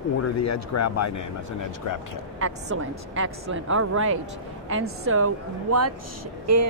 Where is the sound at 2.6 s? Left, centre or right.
Right.